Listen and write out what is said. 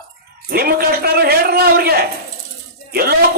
ನಿಮ್ಮ ಕಷ್ಟನೂ ಹೇಳ್ರಲ್ಲ ಅವ್ರಿಗೆ. ಎಲ್ಲೋ.